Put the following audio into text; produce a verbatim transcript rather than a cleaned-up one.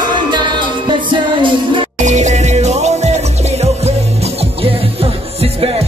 Yeah, uh, six back.